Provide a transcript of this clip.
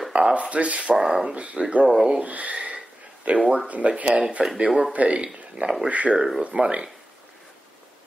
Off these farms, the girls, they worked in the canning factory. They were paid, not with shares, with money.